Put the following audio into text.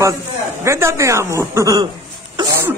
بس ویندا پیا ہوں۔